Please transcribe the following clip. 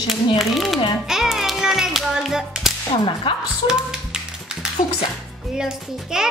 Cernierine. Non è gold. È una capsula fucsia. Lo sticker.